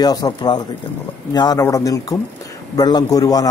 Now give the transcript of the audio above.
Eleazar പ്രാർത്ഥിക്കുന്നത്. ഞാനവിടെ നിൽക്കും, വെള്ളം കോരുവാൻ.